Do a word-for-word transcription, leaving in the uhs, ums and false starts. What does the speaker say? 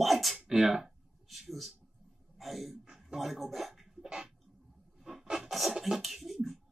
What? Yeah. She goes, I want to go back. I said, are you kidding me?